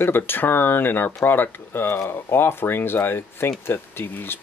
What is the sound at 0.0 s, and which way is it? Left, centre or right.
Speech, left.